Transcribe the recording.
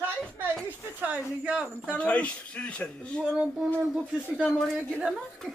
Çay içme, içti çayını yavrum. Sen Çay içtik, siz içeceğiz. Bunun bu pislikten oraya giremez ki.